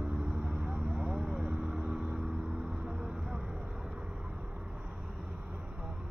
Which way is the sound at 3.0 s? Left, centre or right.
Centre.